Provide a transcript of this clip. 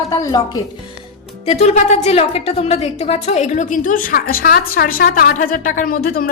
পাতার লকেট, তেঁতুল পাতার যে লকেটটা তোমরা দেখতে পাচ্ছ, এগুলো কিন্তু 7, 7.5, 8 হাজার টাকার মধ্যে তোমরা।